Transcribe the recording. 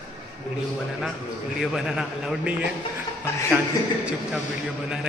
Video बनाना allowed नहीं है। हम शांति से चुपचाप वीडियो बना रहे।